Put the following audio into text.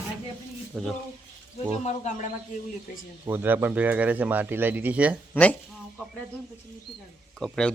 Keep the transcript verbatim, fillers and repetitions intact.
આજે આપણી તો જો. જોજો મારું ગામડામાં કેવું લીપે છે. કોદરા પણ ભેગા કરે છે, માટી લાવી દીધી છે નહીં? હા, હું કપડાં ધોઈને પછી લીપી કાઢું. કપડાં.